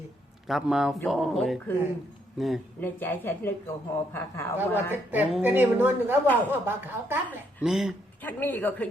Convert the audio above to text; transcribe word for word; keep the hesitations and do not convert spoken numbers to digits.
กลับมา อยู่ ฟ้อเลย หกคืน นี่ ในใจฉันนึกก็ห่อผ้าขาว ก็ว่า มา แต่แต่นี่มันนอนอยู่ก็ว่าว่าปลาขาวกลับแหละ นี่ ทั้งนี้ก็คือ